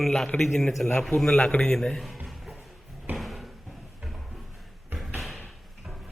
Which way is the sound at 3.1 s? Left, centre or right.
Centre.